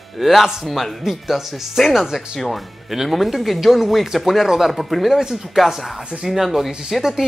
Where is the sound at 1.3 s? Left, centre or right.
Centre.